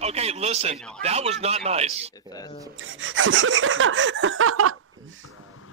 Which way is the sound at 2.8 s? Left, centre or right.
Right.